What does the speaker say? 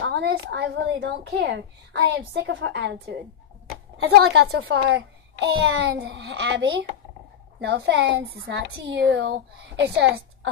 Honest, I really don't care. I am sick of her attitude. That's all I got so far. And Abby, no offense, it's not to you. It's just a